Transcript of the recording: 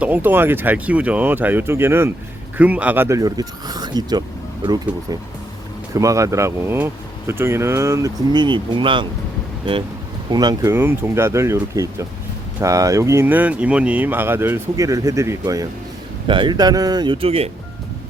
똥똥하게 잘 키우죠. 자, 이쪽에는 금 아가들 이렇게 쫙 있죠. 이렇게 보세요. 금 아가들하고 저쪽에는 국민이 복랑, 예, 복랑금 종자들 이렇게 있죠. 자, 여기 있는 이모님 아가들 소개를 해드릴 거예요. 자, 일단은 이쪽에.